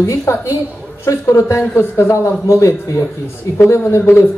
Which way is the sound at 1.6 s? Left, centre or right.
Left.